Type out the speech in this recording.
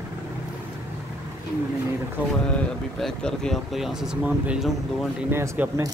मैंने यही रखा हुआ है, अभी पैक करके आपका यहाँ से सामान भेज रहा हूँ। दो एंटीने हैं इसके अपने।